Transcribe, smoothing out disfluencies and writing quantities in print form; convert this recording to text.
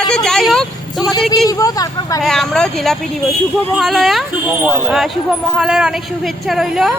আচ্ছা যাই হোক, তোমাদের কি হ্যাঁ আমরাও জিলাপি নিব। শুভ মহালয়া। শুভ মহালয়ার অনেক শুভেচ্ছা রইলো।